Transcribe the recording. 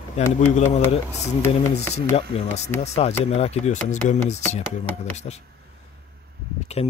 Yani bu uygulamaları sizin denemeniz için yapmıyorum aslında. Sadece merak ediyorsanız görmeniz için yapıyorum arkadaşlar. Kendi